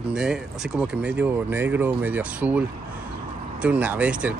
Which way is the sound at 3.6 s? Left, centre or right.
Centre.